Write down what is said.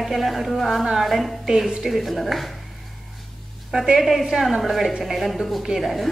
ഒരു ആ നാടൻ ടേസ്റ്റ് കിട്ടുന്നത്. പ്രത്യേക ടേസ്റ്റാണ് നമ്മൾ വെളിച്ചെണ്ണയിൽ എന്ത് കുക്ക് ചെയ്താലും.